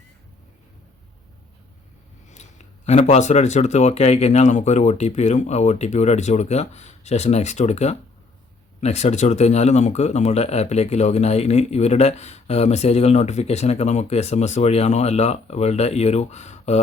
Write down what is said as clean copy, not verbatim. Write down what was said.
അങ്ങനെ പാസ്വേഡ് അടിച്ചു കൊടുത്ത് ഓക്കെ ആയി കഴിഞ്ഞാൽ നമുക്കൊരു OTP വരും. ആ OTP കൂടെ അടിച്ചു കൊടുക്കുക. ശേഷം നെക്സ്റ്റ് കൊടുക്കുക. നെക്സ്റ്റ് അടിച്ചു കൊടുത്തു കഴിഞ്ഞാൽ നമുക്ക് നമ്മുടെ ആപ്പിലേക്ക് ലോഗിനായി. ഇനി ഇവരുടെ മെസ്സേജുകൾ, നോട്ടിഫിക്കേഷനൊക്കെ നമുക്ക് SMS വഴിയാണോ അല്ല ഇവരുടെ ഈ ഒരു